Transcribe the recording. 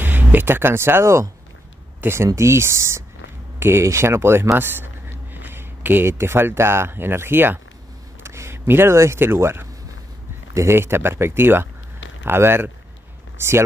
¿Estás cansado? ¿Te sentís que ya no podés más? ¿Que te falta energía? Míralo desde este lugar, desde esta perspectiva, a ver si algo.